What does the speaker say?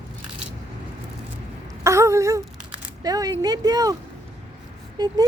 เอาเร็ว เร็วอีกนิดเดียว อีกนิด